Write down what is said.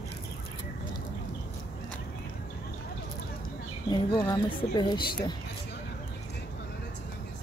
یعنی واقعا مثل بهشته.